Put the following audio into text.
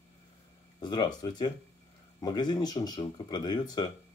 Здравствуйте! В магазине «Шиншилка» продается